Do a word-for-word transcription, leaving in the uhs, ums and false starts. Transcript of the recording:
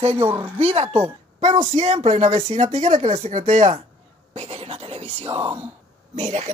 Se le olvida todo. Pero siempre hay una vecina tigre que le secretea. Pídele una televisión. Mira que